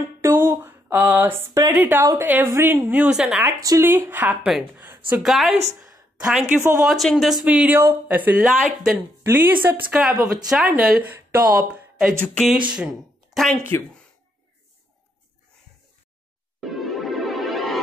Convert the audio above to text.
To spread it out every news and actually happened. So guys, thank you for watching this video. If you like, then please subscribe our channel Top Education. Thank you.